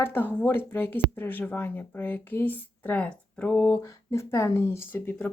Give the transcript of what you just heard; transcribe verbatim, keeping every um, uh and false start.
Карта говорить про якісь переживання, про якийсь стрес, про невпевненість в собі, про